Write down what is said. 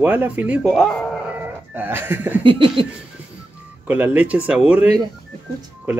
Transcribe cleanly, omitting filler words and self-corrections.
Igual a Filipo. ¡Ah! Con las leches se aburre. Mira, escucha. Con